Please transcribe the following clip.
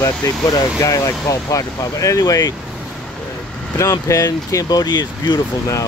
That they put a guy like Pol Pot in power. But anyway, Phnom Penh, Cambodia is beautiful now.